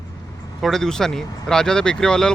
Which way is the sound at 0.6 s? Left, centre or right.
Centre.